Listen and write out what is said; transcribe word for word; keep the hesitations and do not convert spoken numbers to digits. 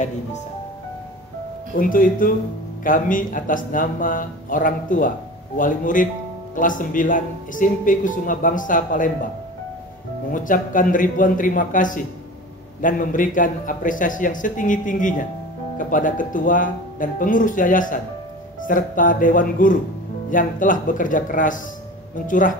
Bisa. Untuk itu, kami atas nama orang tua wali murid kelas sembilan S M P Kusuma Bangsa Palembang mengucapkan ribuan terima kasih dan memberikan apresiasi yang setinggi-tingginya kepada ketua dan pengurus yayasan serta dewan guru yang telah bekerja keras mencurahkan.